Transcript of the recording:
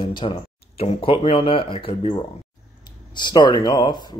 antenna. Don't quote me on that, I could be wrong. Starting off,